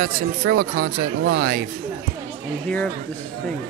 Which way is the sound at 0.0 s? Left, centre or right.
Right.